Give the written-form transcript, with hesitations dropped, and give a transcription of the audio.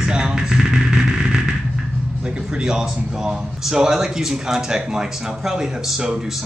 Sounds like a pretty awesome gong. So I like using contact mics, and I'll probably have So do some.